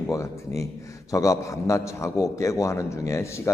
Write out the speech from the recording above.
같으니 저가 밤낮 자고 깨고 하는 중에 씨가.